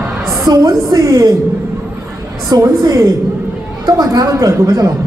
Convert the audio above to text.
04 04 ก็วันคล้ายวันเกิดคุณไม่ใช่หรอ?